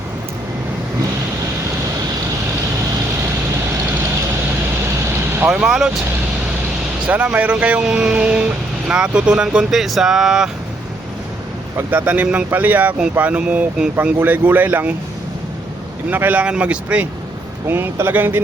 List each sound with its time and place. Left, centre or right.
5.0 s vehicle: right
5.5 s speech: centre
7.1 s speech: right
11.9 s speech: right
14.0 s speech: right
16.0 s speech: right
17.7 s speech: right